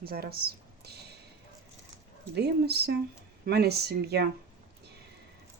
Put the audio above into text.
Зараз дивимося. У мене сім'я.